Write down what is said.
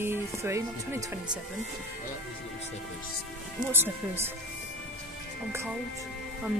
23, not 2027. I like these little slippers. What slippers? I'm cold. I'm